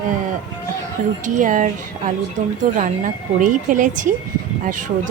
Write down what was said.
রুটি আর আলুর দম তো রান্না করেই ফেলেছি, আর সোজা।